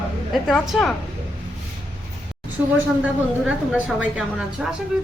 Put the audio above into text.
দেখতে পাচ্ছ? শুভ সন্ধ্যা বন্ধুরা, তোমরা সবাই কেমন আছো? আশা করি।